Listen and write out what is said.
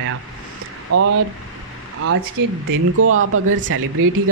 और आज के दिन को आप अगर सेलिब्रेट ही।